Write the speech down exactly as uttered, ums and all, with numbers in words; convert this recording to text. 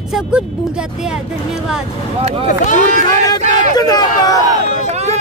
सब कुछ भूल जाते हैं। धन्यवाद।